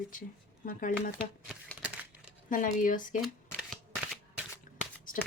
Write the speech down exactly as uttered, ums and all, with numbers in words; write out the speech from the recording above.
ಮಾ ಕಾಳಿ ಮಾತಾ, ನನ್ನ ವ್ಯೂವರ್ಸ್ಗೆ.